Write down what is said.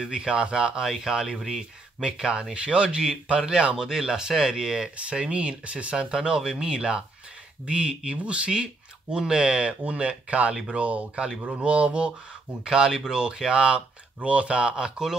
Dedicata ai calibri meccanici. Oggi parliamo della serie 69.000 di IWC, un calibro nuovo, un calibro che ha ruota a colori.